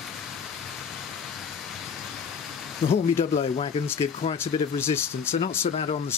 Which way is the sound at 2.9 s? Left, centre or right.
Centre.